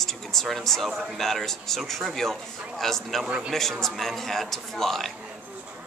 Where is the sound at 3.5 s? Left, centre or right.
Centre.